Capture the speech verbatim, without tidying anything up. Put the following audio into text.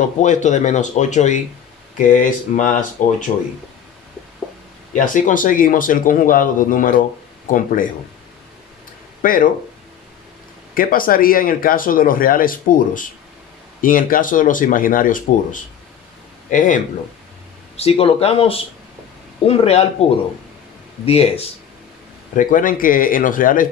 Opuesto de menos ocho i, que es más ocho i. Y así conseguimos el conjugado de un número complejo. Pero, ¿qué pasaría en el caso de los reales puros y en el caso de los imaginarios puros? Ejemplo, si colocamos un real puro, diez. Recuerden que en los reales